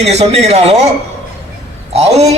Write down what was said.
நீங்க சொன்னீங்கனாலும் அவங்க.